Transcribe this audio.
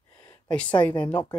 They say they're not going